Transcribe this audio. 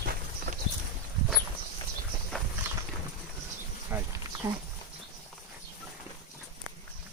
Hi.